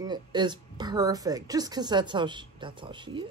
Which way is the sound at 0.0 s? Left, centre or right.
Centre.